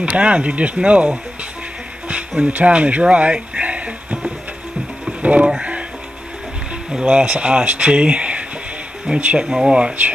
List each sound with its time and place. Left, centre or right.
0.0 s speech: right
2.0 s music: right
2.7 s a sound: right
5.2 s music: right
6.9 s speech: right
9.1 s speech: right